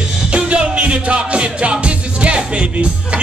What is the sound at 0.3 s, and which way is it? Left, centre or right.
Music, right.